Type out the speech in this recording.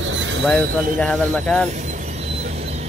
ويوصل إلى هذا المكان.